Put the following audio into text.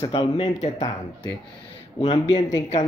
Talmente tante, un ambiente